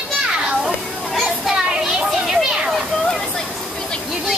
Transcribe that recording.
Now, the story of Cinderella. You need.